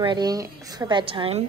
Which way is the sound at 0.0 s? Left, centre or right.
Centre.